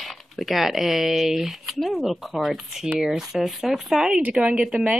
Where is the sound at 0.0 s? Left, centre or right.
Centre.